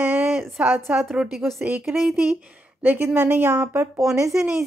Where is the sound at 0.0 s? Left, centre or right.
Right.